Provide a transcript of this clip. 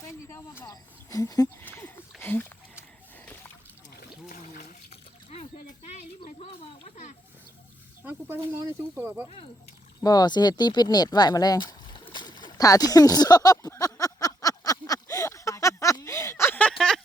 เป็นสิโทรมาบอก อ้าว เธอจะใกล้รีบให้โทรบอกว่าซะ เอากูไปโฮงหมอในชูเขาว่าบ่ บ่ สิเฮ็ดตีปิดเน็ตไว้มื้อแลง ถ้าถิ่มศพ